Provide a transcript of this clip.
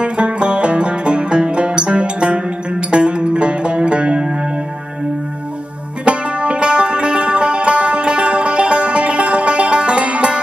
(no speech)